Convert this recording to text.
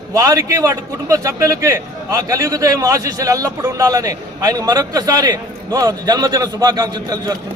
వారికి వాటి కుటుంబ సభ్యులకి ఆ కలియుగ దైవం ఆశీస్సులు ఎల్లప్పుడూ ఉండాలని ఆయనకు మరొక్కసారి జన్మదిన శుభాకాంక్షలు తెలియజేస్తున్నాను.